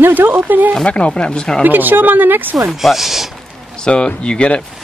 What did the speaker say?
No, don't open it. I'm not going to open it. I'm just going to unroll it a little bit. We can show them on the next one. But, so you get it.